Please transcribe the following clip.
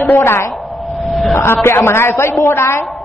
បួសដែរ អគ្គមហេសីបួសដែរ។